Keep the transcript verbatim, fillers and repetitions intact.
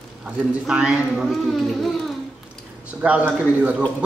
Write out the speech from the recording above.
Ase m di fine, barbecue ekilibre. So guys, nan ke videyo a twòp.